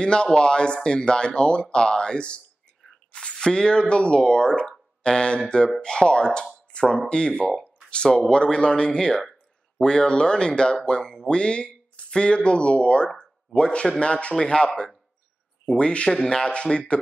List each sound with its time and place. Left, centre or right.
0.0 s speech: left
3.1 s squish: left
3.3 s speech: left